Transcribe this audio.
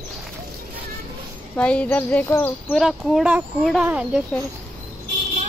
भाई इधर देखो पूरा कूड़ा कूड़ा है जैसे।